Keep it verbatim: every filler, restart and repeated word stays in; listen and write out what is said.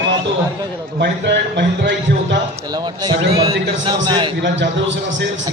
तो महिंद्रा अँड महिंद्रा इथे होता. सागर बांदेकर सर असेल, विलास जाधव सर असेल.